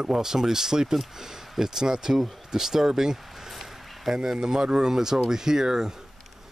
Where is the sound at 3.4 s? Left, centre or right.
Centre.